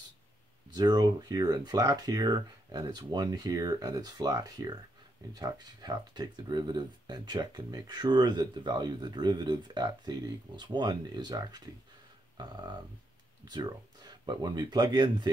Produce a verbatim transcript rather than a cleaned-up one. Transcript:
zero here and flat here, and it's one here and it's flat here. You have to take the derivative and check and make sure that the value of the derivative at theta equals one is actually um, zero. But when we plug in theta